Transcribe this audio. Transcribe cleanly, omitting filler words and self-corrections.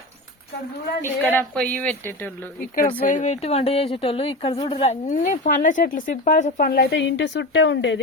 ఇక్కడ చూడండి, ఇక్కడ పొయ్యి పెట్టేటోళ్ళు. ఇక్కడ పొయ్యి పెట్టి వంట చేసేటోళ్ళు. ఇక్కడ చూడరు, అన్ని పండ్ల చెట్లు, సిప్పాస పండ్లు అయితే ఇంటి చుట్టే ఉండేది.